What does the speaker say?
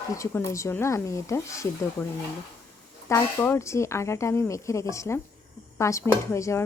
কিছুক্ষণের জন্য আমি এটা সিদ্ধ করে নেব। তারপর যে আটাটা আমি মেখে রেখেছিলাম, 5 মিনিট হয়ে যাওয়ার।